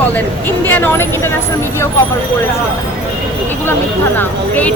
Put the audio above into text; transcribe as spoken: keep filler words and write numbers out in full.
বলেন, ইন্ডিয়ান অনেক international মিডিয়াও cover করেছে, এগুলো মিথ্যা না। গ্রেট।